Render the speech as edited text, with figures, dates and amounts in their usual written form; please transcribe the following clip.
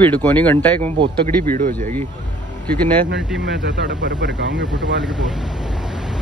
भीड़ को नहीं, घंटा एक में बहुत तगड़ी भीड़ हो जाएगी, क्योंकि national team match है, तो भर भर का होंगे फुटबॉल के बहुत।